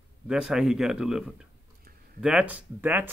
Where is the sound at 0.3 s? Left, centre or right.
Centre.